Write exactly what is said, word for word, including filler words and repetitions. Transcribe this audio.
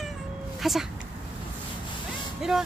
가자. 이리 와.